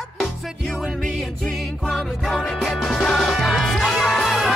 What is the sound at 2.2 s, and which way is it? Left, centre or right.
Music, centre.